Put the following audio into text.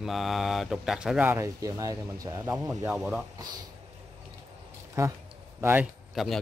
Mà trục trặc xảy ra thì chiều nay thì mình sẽ đóng mình giao bộ đó ha. Đây, cập nhật.